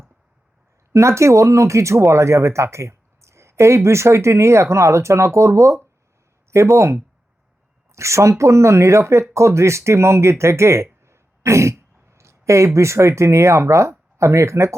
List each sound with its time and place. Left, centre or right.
0.9 s speech: right
11.0 s throat clearing: right
14.2 s speech: right